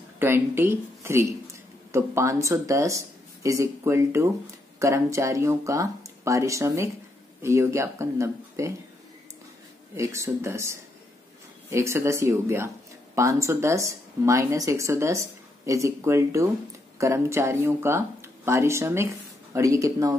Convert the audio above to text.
23। तो 510 is equal to कर्मचारियों का पारिश्रमिक, ये हो गया आपका 90, 110, 110 ये हो गया। 510 minus 110 is equal to कर्मचारियों का पारिश्रमिक, और ये कितना हो